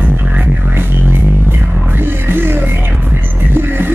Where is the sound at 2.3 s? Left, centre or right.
Right.